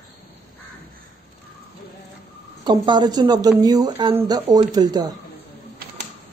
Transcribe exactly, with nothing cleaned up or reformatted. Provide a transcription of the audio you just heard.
Comparison of the new and the old filter.